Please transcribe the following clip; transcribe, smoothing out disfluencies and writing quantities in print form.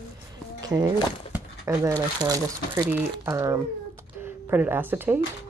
Okay, and then I found this pretty printed acetate.